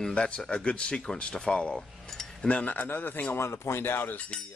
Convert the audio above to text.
That's a good sequence to follow. And then another thing I wanted to point out is the